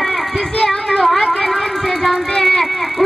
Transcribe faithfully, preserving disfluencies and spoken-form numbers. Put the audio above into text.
जिसे हम लोहा के नाम से जानते हैं।